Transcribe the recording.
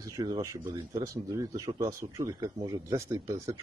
Мисля, че и за вас ще бъде интересно да видите, защото аз се учудих как може 250